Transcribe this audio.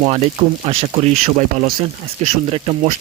আলাইকুম, আশা করি সবাই ভালো আছেন। আজকে সুন্দর একটা।